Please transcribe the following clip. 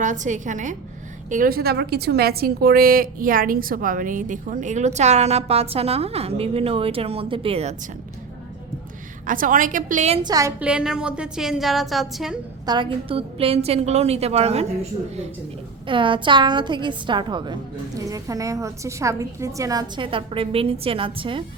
আছে এখানে। এগুলোর সাথে আবার কিছু ম্যাচিং করে ইয়াররিংসও পাবেন। এই দেখুন, এগুলো 4 আনা, 5 আনা, হ্যাঁ, বিভিন্ন ওয়েটের মধ্যে পেয়ে যাচ্ছেন। আচ্ছা, অনেকে প্লেন চায়, প্লেনের মধ্যে চেন যারা চাচ্ছেন তারা কিন্তু প্লেন চেনগুলোও নিতে পারবেন। 4 আনা থেকে স্টার্ট হবে। এই যেখানে হচ্ছে সাবিত্রী চেন আছে, তারপরে বেনি চেন আছে।